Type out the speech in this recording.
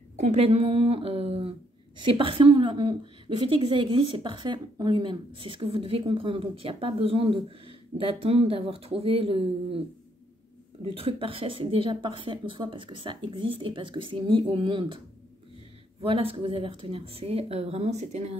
Complètement. C'est parfait. Le fait est que ça existe, c'est parfait en lui-même. C'est ce que vous devez comprendre. Donc, il n'y a pas besoin d'attendre d'avoir trouvé le truc parfait. C'est déjà parfait en soi parce que ça existe et parce que c'est mis au monde. Voilà ce que vous avez à retenir. C'est vraiment cette énergie.